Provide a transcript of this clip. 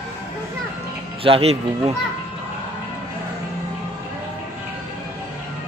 J'arrive, Boubou.